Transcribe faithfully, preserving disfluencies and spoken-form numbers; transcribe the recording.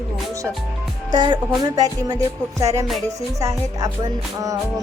होऊ शकते. तर होमिओपॅथीमध्ये खूप साऱ्या मेडिसिन्स आहेत. आपण.